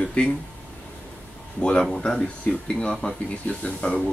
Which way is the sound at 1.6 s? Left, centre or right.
Centre.